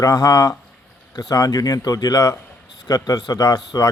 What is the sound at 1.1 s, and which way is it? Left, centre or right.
A man's voice, left.